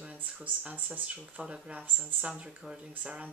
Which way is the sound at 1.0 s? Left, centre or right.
Right.